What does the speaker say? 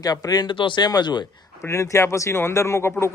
કે આ પ્રિન્ટ તો સેમ જ હોય, પ્રિન્ટ થયા પછીનું અંદરનું કપડું.